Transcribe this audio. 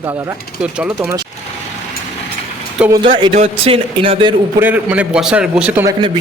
দাদারা। তো চলো তোমরা। তো বন্ধুরা, এটা হচ্ছে এনাদের উপরের মানে বসে তোমরা এখানে।